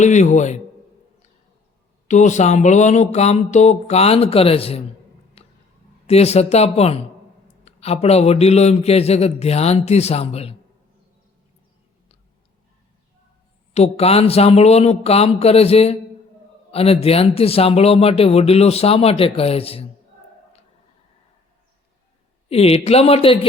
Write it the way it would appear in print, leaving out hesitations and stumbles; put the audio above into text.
હોય તો સાંભળવાનું કામ તો કાન કરે છે, તે છતાં પણ આપણા વડીલો એમ કહે છે કે ધ્યાનથી સાંભળ. તો કાન સાંભળવાનું કામ કરે છે અને ધ્યાનથી સાંભળવા માટે વડીલો શા માટે કહે છે? એ એટલા માટે.